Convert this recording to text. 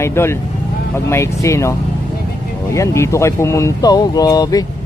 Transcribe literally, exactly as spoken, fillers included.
Idol. Pag maiksi, no? Oh, yan, dito kayo pumunta, oh, grabe.